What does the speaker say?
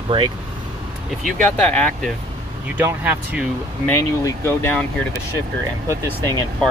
Brake. If you've got that active, you don't have to manually go down here to the shifter and put this thing in park.